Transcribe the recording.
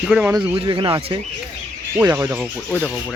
কী করে মানুষ বুঝবে এখানে আছে? ওই দেখো, দেখো উপরে, ওই দেখো উপরে।